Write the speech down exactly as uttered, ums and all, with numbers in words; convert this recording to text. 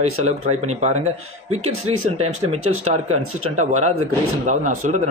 அளவுக்கு ட்ரை பண்ணி பாருங்க. விக்கெட்ஸ் ரீசெண்ட் டைம்ஸில் மிச்சல் ஸ்டார்க்கு கன்சிஸ்டண்ட்டாக வராததுக்கு ரீசன், அதாவது நான் சொல்கிறது.